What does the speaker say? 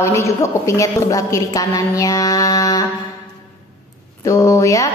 Ini juga kupingnya tuh sebelah kiri kanannya. Tuh ya.